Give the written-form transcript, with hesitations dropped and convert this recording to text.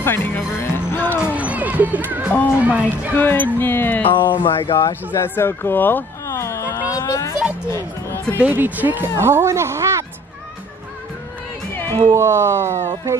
Fighting over it. Oh my goodness. Oh my gosh, is that so cool? Aww. It's a baby chicken. It's a baby chicken. Oh, and a hat. Whoa.